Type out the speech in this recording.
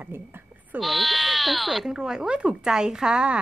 ดนี้ สวยทั้งสวยทั้งรวยโอ้ยถูกใจค่ะ